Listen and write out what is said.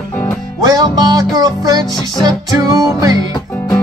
Well, my girlfriend, she said to me,